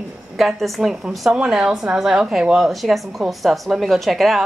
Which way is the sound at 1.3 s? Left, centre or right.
Centre.